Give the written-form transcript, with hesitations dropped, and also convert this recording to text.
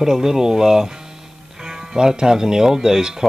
Put a little, a lot of times in the old days,